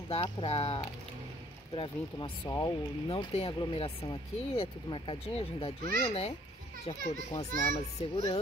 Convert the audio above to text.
Dá pra vir tomar sol, não tem aglomeração aqui, é tudo marcadinho, agendadinho, né? De acordo com as normas de segurança.